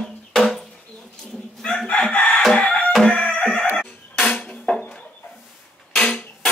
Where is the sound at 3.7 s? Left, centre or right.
Centre.